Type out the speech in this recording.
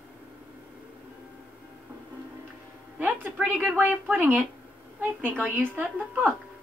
That's a pretty good way of putting it. I think I'll use that in the book.